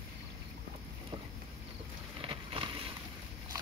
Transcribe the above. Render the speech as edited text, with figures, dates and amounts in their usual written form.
(no speech)